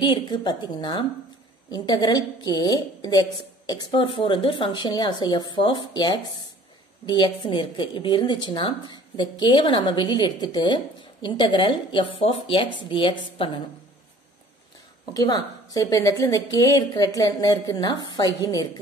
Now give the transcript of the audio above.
எப்படி இருக்கு பார்த்தீங்கன்னா, இன்டகரல் கே, இந்த X power four வந்து ஒரு ஃபங்க்ஷன் இல்லையா? So F of X டிஎக்ஸ்னு இருக்கு. இப்படி இருந்துச்சுன்னா இந்த கேவை நம்ம வெளியில் எடுத்துட்டு integral f of x dx பண்ணணும், ஓகேவா? ஸோ இப்போ இந்த இடத்துல இந்த கே இருக்கிற இடத்துல என்ன இருக்குன்னா ஃபைன்னு இருக்கு.